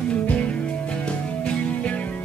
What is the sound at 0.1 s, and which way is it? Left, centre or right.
Music, left.